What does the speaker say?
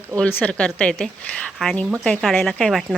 ओलसर करता येते आणि मग काही काढायला काही वाटणार.